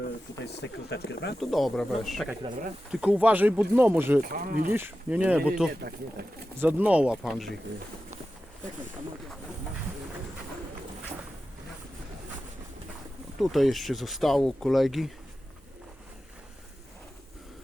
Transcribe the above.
Tutaj z tej kosteczki, dobra? To dobra, weź. Czekaj chwilę, dobra? Tylko uważaj, bo dno może, widzisz? Nie, nie, bo to Nie tak, nie tak. za dno łap, Andrzej. Tutaj jeszcze zostało kolegi.